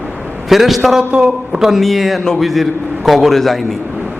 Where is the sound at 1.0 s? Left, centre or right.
Right.